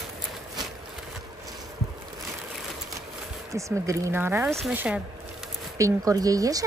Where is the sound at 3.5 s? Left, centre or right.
Centre.